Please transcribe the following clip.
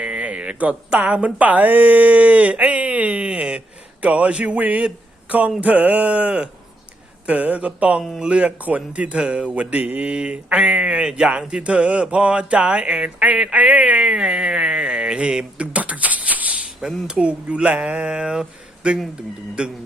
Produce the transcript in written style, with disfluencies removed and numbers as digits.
ก็ตามมันไป เอ้ยก็ชีวิตของเธอ เธอก็ต้องเลือกคนที่เธอว่าดีเอ้ยอย่างที่เธอพอใจเอ็นเอ็นเอ็นตึงตึงตึง มันถูกอยู่แล้ว ดึงดึงดึงดึง